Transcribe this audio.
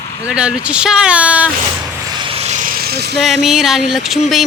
बघा डॉलूची शाळा. बसलोय आम्ही राणी लक्ष्मीबाई.